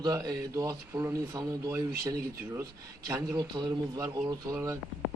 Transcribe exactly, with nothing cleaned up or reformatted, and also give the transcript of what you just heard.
Burada e, doğa sporlarını insanların doğa yürüyüşlerine getiriyoruz. Kendi rotalarımız var. O rotalara